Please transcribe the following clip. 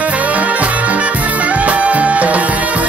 (no speech)